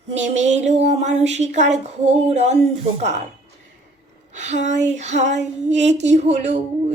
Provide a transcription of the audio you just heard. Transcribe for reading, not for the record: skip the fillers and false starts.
নেমে এলো অমানসিকার ঘোর অন্ধকার। হায় হায়, এ কি হলো?